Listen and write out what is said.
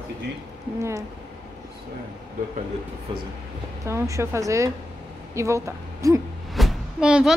Rapidinho. É. Isso é dois palitos pra fazer. Então, deixa eu fazer e voltar. Bom, vamos.